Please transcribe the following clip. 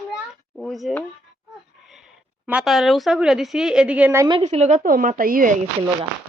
ওই যে মাথার উঁচা করে দিছি, এদিকে নাইমা গেছিল গা, তো মাথা ই হয়ে গেছিল গা।